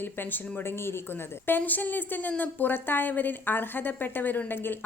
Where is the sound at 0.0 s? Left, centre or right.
Left.